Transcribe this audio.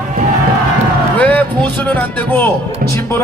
왜 보수는 안 되고 진보는